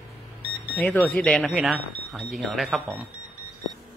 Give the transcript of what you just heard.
อันนี้ตัวสีแดงนะพี่นะยิงออกแล้วครับผม